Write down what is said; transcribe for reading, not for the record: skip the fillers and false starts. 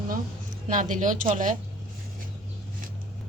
না দিলেও চলে।